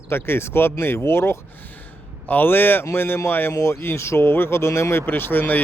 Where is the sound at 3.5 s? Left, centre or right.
Left.